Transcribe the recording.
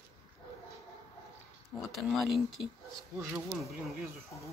Вот он маленький. С кожи вон, блин, лезу, чтобы.